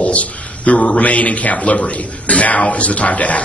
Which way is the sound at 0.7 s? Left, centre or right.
Left.